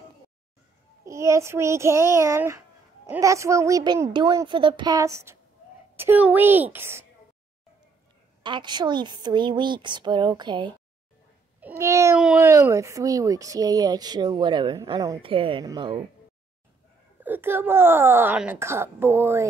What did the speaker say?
Yes, we can. And that's what we've been doing for the past 2 weeks. Actually, 3 weeks, but okay. Yeah, whatever. 3 weeks. Yeah, sure, whatever. I don't care anymore. Come on, Cupboy.